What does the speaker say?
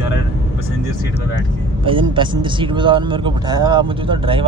Passenger seat पे बैठ के। भाईजान पैसेंजर सीट पे तो आपने मेरे को बिठाया, आप मुझे तो ड्राइवर।